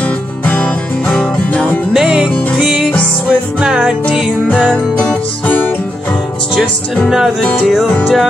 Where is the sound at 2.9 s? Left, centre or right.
Centre.